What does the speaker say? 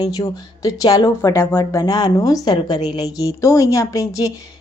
છું. તો ચાલો ફટાફટ બનાવવાનું શરૂ કરી લઈએ. તો અહીંયા આપણે જે